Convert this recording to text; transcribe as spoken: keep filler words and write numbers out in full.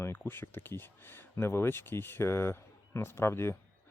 І кущик такий невеличкий. Е, Насправді.